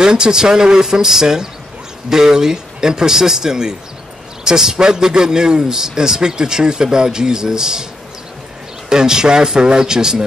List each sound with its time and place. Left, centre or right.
0.0 s a man's voice: centre
8.8 s a man's voice: centre